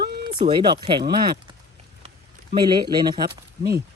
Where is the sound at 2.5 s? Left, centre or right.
Centre.